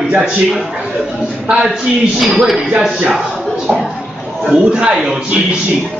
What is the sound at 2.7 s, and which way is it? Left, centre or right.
Speech, centre.